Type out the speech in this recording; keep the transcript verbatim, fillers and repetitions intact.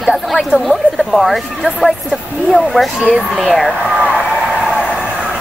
Doesn't like to look at the bar, she just likes to feel where she is in the air.